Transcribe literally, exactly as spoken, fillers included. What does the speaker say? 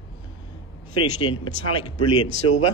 Finished in metallic brilliant silver.